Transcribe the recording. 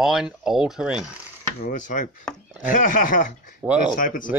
Mind altering. Well, let's hope. Well, let's hope it's